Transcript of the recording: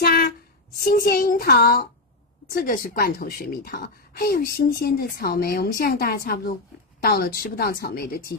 加新鲜樱桃，这个是罐头水蜜桃，还有新鲜的草莓。我们现在大家差不多到了吃不到草莓的季。